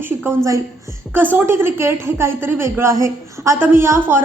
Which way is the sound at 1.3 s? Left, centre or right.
Right.